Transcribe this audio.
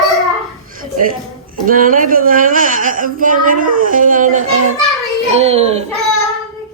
നാണായിട്ട് നാണ. അപ്പൊ അങ്ങനെ നാണ. ആ.